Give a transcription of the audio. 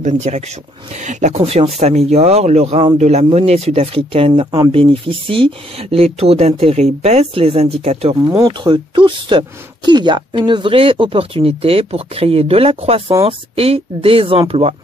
Bonne direction. La confiance s'améliore, le rang de la monnaie sud-africaine en bénéficie, les taux d'intérêt baissent, les indicateurs montrent tous qu'il y a une vraie opportunité pour créer de la croissance et des emplois.